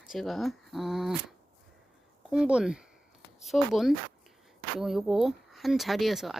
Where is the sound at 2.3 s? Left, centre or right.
Centre.